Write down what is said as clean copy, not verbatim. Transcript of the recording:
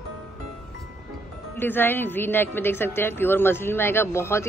Design V neck में देख सकते हैं, प्योर मसलिन में आएगा, बहुत ही।